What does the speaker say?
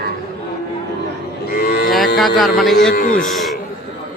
1000 মানে 21।